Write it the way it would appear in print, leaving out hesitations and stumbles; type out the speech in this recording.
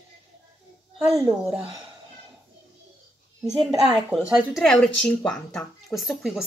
Allora, mi sembra, ah, eccolo, sale su 3,50 euro. Questo qui costa.